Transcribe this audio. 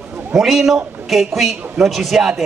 Mulino, che qui non ci siate.